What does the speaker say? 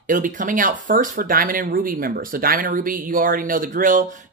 It'll be coming out first for Diamond and Ruby members. So Diamond and Ruby, you already know the drill.